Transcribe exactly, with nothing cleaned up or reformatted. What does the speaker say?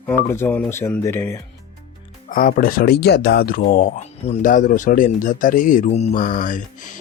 આપણે જવાનું છે અંદર. હવે આપણે સડી ગયા દાદરો. હું દાદરો સડીને જતા રહી રૂમમાં.